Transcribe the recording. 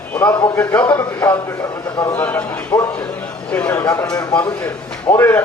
ওনার পক্ষে যতটুকু সাহায্য সহযোগিতা করা দরকার তিনি করছেন। সেই হিসেবে ঘাটালের মানুষের মনের।